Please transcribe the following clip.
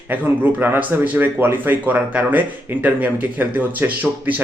এখন group runners up হিসেবে qualify করার কারণে ইন্টার মিয়ামিকে খেলতে হচ্ছে শক্তিশালী।